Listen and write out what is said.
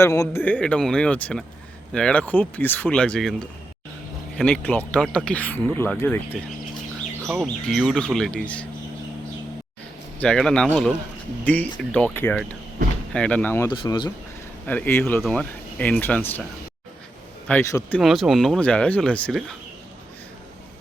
মধ্যে এটা মনেই হচ্ছে না। জায়গাটা খুব পিসফুল লাগছে কিন্তু। এখানে এই ক্লক টাওয়ারটা কি সুন্দর লাগছে দেখতে, how beautiful it is. জায়গাটার নাম হলো দি ডকইয়ার্ড। হ্যাঁ, এটার নাম হয়তো শুনেছো। আর এই হলো তোমার এন্ট্রান্সটা। ভাই, সত্যি মনে হচ্ছে অন্য কোনো জায়গায় চলে এসেছি রে।